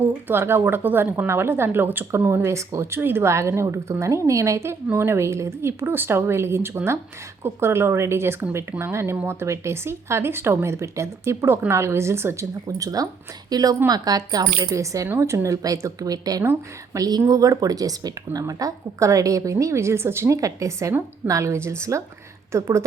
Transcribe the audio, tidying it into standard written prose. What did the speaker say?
త్వరగా ఉడకదు అనుకున్న వాళ్ళు దాంట్లో ఒక చుక్క నూనె వేసుకోవచ్చు. ఇది బాగానే ఉడుకుతుందని నేనైతే నూనె వేయలేదు. ఇప్పుడు స్టవ్ వెలిగించుకుందాం. కుక్కర్లో రెడీ చేసుకుని పెట్టుకున్నాం, అన్ని మూత పెట్టేసి అది స్టవ్ మీద పెట్టేద్దాం. ఇప్పుడు ఒక 4 విజిల్స్ వచ్చిందా ఉంచుదాం. ఈలోపు మా కాకి ఆమ్లెట్ వేసాను, చున్నులపై తొక్కి పెట్టాను, మళ్ళీ ఇంగు కూడా పొడి చేసి పెట్టుకున్నామట. కుక్కర్ రెడీ అయిపోయింది. విజిల్స్ వచ్చినాయి, కట్టేసాను 4 విజిల్స్లో. ఇప్పుడు.